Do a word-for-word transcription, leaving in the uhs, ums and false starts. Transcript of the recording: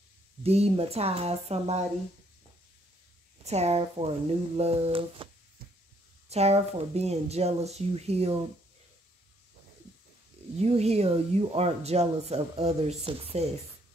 Demonize somebody. Tower for a new love. Tower for being jealous. You healed. You heal. You aren't jealous of others' success.